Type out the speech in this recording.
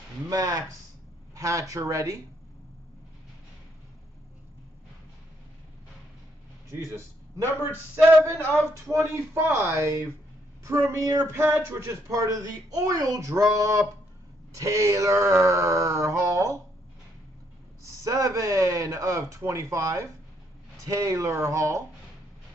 Max Pacioretty. Jesus. Numbered 7 of 25, Premier Patch, which is part of the oil drop, Taylor Hall. 7 of 25, Taylor Hall.